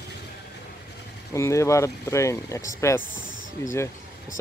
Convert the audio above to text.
Vande Bharat train express is.